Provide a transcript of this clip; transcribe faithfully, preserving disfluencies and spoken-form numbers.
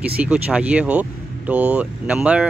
किसी को चाहिए हो तो नंबर।